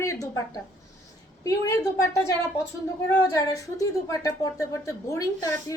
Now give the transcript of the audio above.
দোপাট্টা, পিওরের দোপাট্টা যারা পছন্দ করো, যারা সুতি দোপাট্টা পরতে পরতে বোরিং, তারা।